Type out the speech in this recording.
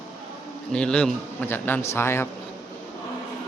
นี่เริ่มมาจากด้านซ้ายครับ